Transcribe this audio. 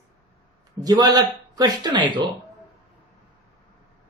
जीवाला कष्ट नाही तो.